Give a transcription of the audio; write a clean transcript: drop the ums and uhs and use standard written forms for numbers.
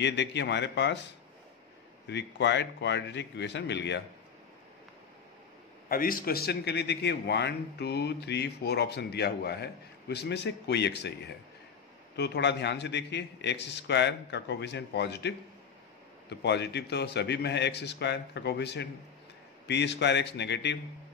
ये देखिए हमारे पास required quadratic equation मिल गया। अब इस क्वेश्चन के लिए देखिए 1 2 3 4 ऑप्शन दिया हुआ है, उसमें से कोई एक सही है। तो थोड़ा ध्यान से देखिए, एक्स स्क्वायर का कोएफिशिएंट पॉजिटिव, तो पॉजिटिव तो सभी में है एक्स स्क्वायर का coefficient, p square x negative।